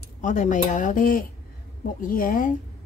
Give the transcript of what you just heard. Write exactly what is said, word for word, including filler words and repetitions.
我哋咪又有啲木耳嘅。